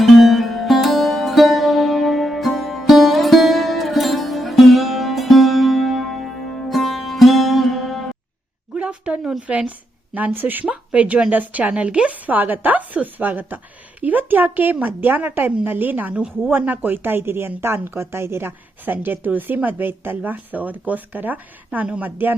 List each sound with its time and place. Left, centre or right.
0.0 s music: centre
8.7 s a sound: centre
9.5 s a woman's voice: right